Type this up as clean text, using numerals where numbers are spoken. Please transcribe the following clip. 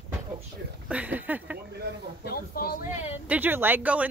Oh shit. Don't fall in. Did your leg go in?